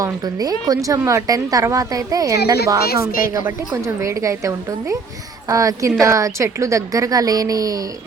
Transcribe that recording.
ఉంటుంది. కొంచెం 10 తర్వాత అయితే ఎండలు బాగా ఉంటాయి కాబట్టి కొంచెం వేడిగా అయితే ఉంటుంది. కింద చెట్లు దగ్గరగా లేని.